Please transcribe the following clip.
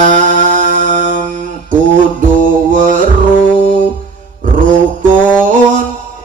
Kudu weruh rukun.